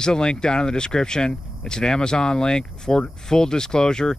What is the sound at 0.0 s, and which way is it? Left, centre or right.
Speech, left.